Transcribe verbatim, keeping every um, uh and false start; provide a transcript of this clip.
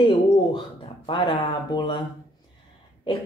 Teor da parábola, é.